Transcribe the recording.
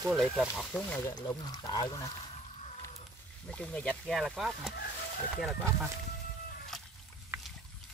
Của liệt là thọt xuống rồi lụng sợ của nè. Nói chung là vạch ra là có ốc nè, vạch ra là có ốc hả.